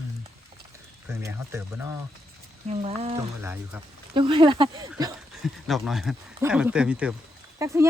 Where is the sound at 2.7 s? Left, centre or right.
Centre.